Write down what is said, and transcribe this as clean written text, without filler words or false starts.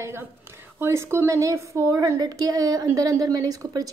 आएगा। और इसको मैंने 400 के अंदर अंदर मैंने इसको परचेज।